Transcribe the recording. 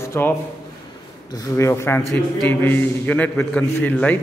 Top. This is your fancy TV unit with concealed light.